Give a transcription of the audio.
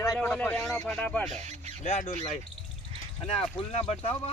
ઓલે ઓલે વેણો ફટાફટ. લે આ ડોલ લાઈ અને આ ફૂલના બતાવો.